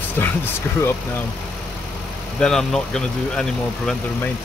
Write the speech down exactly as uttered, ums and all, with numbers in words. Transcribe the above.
Starting to screw up now. Then I'm not gonna do any more preventive maintenance.